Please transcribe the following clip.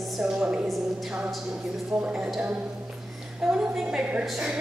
So amazing, talented, and beautiful. And I want to thank my Berkshire.